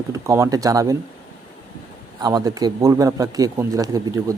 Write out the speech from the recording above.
একটু কমেন্টে জানাবেন, আমাদেরকে বলবেন আপনারা কে কোন জেলা থেকে ভিডিও।